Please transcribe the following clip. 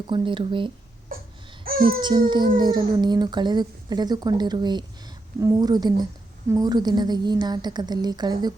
ನಿಶ್ಚಿಂತೆಯಿಂದ ಇರಲು ನೀನು ಪಡೆದುಕೊಂಡಿರುವೆ. 3 ದಿನದ ಈ ನಾಟಕದಲ್ಲಿ.